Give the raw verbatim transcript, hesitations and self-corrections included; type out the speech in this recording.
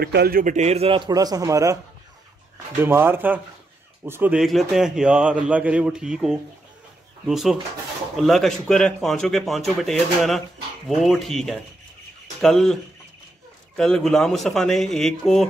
कल जो बटेर ज़रा थोड़ा सा हमारा बीमार था उसको देख लेते हैं यार, अल्लाह करे वो ठीक हो। दोस्तों अल्लाह का शुक्र है पांचों के पांचों बटेर जो है ना वो ठीक हैं। कल कल गुलाम मुस्तफ़ा ने एक को।